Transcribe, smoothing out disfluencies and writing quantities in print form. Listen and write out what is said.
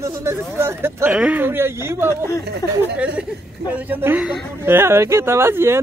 Su necesidad de estar sobre allí, vamos. A ver qué estaba haciendo.